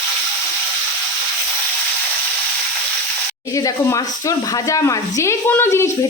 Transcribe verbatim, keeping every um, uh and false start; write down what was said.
এই যে দেখো মাছ তোর ভাজা মাছ, যে কোনো জিনিস।